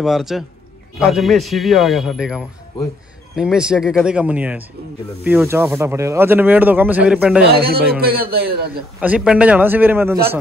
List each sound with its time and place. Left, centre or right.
0.0 s a man's voice: centre
7.5 s a man's voice: right
9.0 s speech: centre